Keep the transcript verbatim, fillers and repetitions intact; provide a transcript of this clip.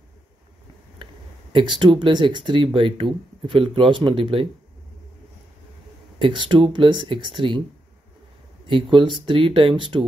x two plus x three by two. If we'll cross multiply, x two plus x three equals three times two.